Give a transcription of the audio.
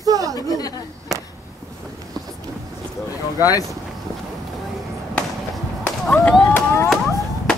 There you go, guys.